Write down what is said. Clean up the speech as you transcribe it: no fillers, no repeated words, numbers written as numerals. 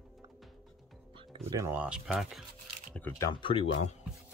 We're down the last pack. I think we've done pretty well.